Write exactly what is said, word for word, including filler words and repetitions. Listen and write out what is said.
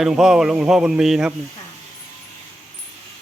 หลวงพ่อหลวงพ่อบุญมีนะครับ ค่ะ